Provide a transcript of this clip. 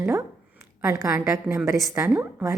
వాళ్ళ contact number ఇస్తాను. వారి.